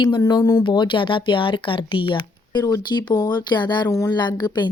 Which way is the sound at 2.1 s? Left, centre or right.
Left.